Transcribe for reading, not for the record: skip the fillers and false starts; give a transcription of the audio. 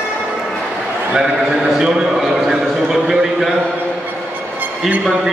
La representación o la presentación folclórica infantil.